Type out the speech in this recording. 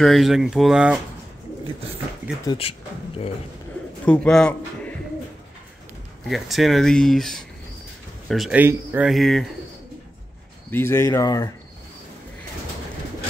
Trays they can pull out, get the poop out. I got 10 of these. There's 8 right here. These 8 are.